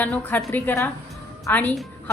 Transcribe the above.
खात्री करा आणि.